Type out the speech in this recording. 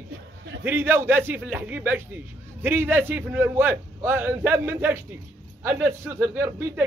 Trid awd asif n leḥlib ac-t-ic. Trid asif n tamment ac-t-ic. Anna tessutred i Rebbi da.